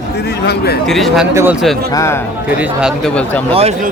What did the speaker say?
30 ভাঙবে। 30 ভাঙতে বলছেন? হ্যাঁ। 30 ভাঙতে বলছে আমরা। বয়স।